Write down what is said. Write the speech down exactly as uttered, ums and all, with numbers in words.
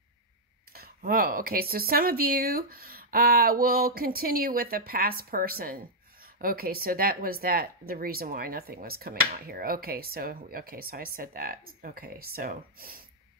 Oh, okay. So some of you uh, will continue with a past person. Okay, so that was that the reason why nothing was coming out here. Okay, so, okay, so I said that. Okay, so.